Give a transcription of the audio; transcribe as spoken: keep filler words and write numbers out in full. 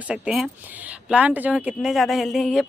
सकते हैं प्लांट जो है कितने ज़्यादा हेल्दी हैं। ये।